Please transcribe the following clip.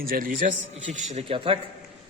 İnceleyeceğiz. İki kişilik yatak.